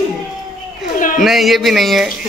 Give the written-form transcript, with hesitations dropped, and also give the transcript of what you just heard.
नहीं, ये भी नहीं है।